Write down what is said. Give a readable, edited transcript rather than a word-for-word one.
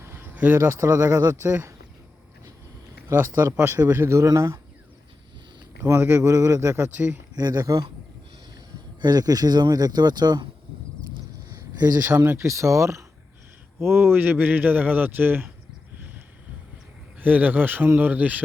এই যে রাস্তাটা দেখা যাচ্ছে, রাস্তার পাশে বেশি দূরে না, তোমাদেরকে ঘুরে ঘুরে দেখাচ্ছি। এই দেখো, এই যে কৃষি জমি দেখতে পাচ্ছ, এই যে সামনে একটি শহর, ওই যে ব্রিজটা দেখা যাচ্ছে। এই দেখো সুন্দর দৃশ্য।